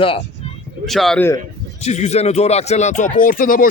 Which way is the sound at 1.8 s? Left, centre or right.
Left.